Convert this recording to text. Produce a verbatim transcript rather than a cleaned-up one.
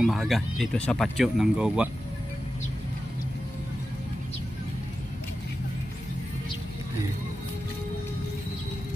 Umaga dito sa patio ng Gowa. Ayan.